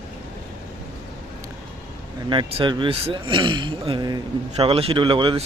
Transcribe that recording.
Night service সকালে শিডিউলটা বলে দিচ্ছি।